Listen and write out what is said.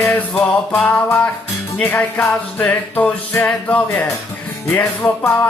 Jest w opałach, niechaj każdy tu się dowie. Jest w opałach.